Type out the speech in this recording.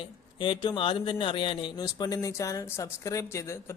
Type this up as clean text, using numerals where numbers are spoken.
ഏറ്റവും ആദ്യം തന്നെ അറിയാനായി ന്യൂസ് പോയിന്റ് എന്നീ ചാനൽ സബ്സ്ക്രൈബ് ചെയ്ത്.